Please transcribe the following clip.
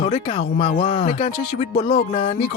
เขาได้กล่าวออกมาว่าในการใช้ชีวิตบนโลกนั้นมี